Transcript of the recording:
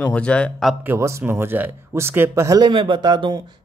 हो जाए, आपके वश में हो जाए। उसके पहले मैं बता दूं।